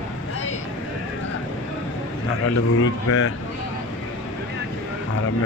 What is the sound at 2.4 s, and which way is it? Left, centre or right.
Speech, left.